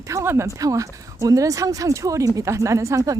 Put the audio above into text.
평화면 평화. 오늘은 상상 초월입니다. 나는 상상.